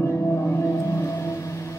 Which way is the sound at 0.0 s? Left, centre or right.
Left.